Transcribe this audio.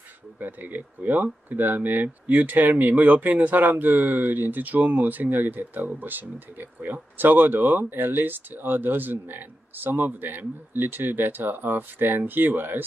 가 되겠고요. 그 다음에 you tell me, 뭐 옆에 있는 사람들이 이제 주어 뭐 생략이 됐다고 보시면 되겠고요. 적어도 at least a dozen men, some of them little better off than he was.